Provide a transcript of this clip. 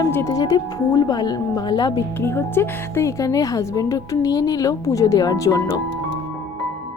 যেতে যেতে ফুল মালা বিক্রি হচ্ছে, তাই এখানে হাজব্যান্ডও একটু নিয়ে নিল পুজো দেওয়ার জন্য।